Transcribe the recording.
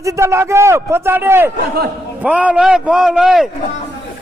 जित्दा लग्यो पछाडि। फाउल है, फाउल है।